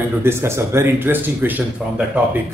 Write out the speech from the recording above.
Going to discuss a very interesting question from the topic.